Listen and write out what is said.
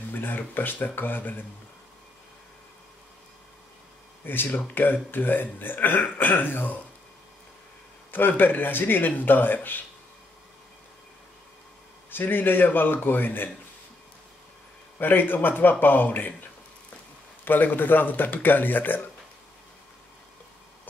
Minä rupea sitä kaivelemaan. Ei sillä ole käyttöä ennen. Joo. Toin perään sininen taivas. Sininen ja valkoinen. Värit ovat vapauden. Paljonko tätä on tätä pykäliä täällä?